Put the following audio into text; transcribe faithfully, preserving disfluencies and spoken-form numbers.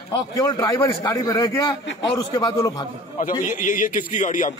और केवल ड्राइवर इस गाड़ी में रह गया और उसके बाद वो लोग भाग गए। अच्छा, ये ये, ये किसकी गाड़ी आपकी?